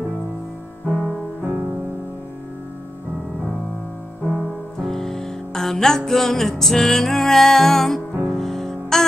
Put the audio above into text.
I'm not gonna turn around.